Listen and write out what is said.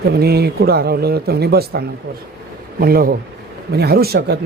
तर म्हणे कुठं हरवलं? तर म्हणे बसस्थानकवर. म्हणलं हो. म्हणे हरूच शकत.